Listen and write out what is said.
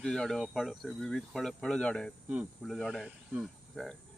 झाडं, फळ, विविध फळझाडं आहेत, फुलं झाडं आहेत. असं आहे.